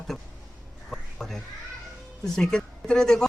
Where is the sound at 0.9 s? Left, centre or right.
Centre.